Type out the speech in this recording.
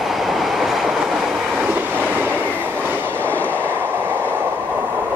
(no speech)